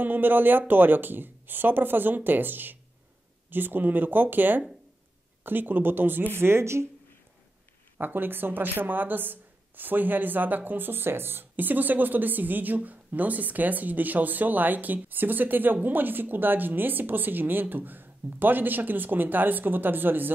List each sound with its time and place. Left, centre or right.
0.0 s speech: right
8.0 s speech: right